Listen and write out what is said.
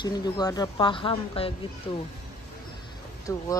Sini juga ada paham kayak gitu. Tuh.